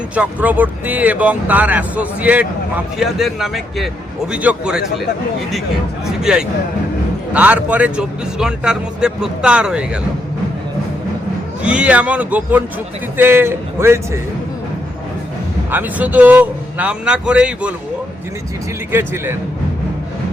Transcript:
চক্রবর্তী এবং তার অ্যাসোসিয়েট মাফিয়াদের নামে কে অভিযোগ করেছিলেন ইডিকে, সিবিআইকে। তারপরে 24 ঘন্টার মধ্যে প্রত্যাহার হয়ে গেল। কি এমন গোপন চুক্তিতে হয়েছে, আমি শুধু নাম না করেই বলবো, যিনি চিঠি লিখেছিলেন।